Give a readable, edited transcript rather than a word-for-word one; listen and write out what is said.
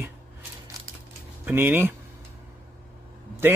Panini.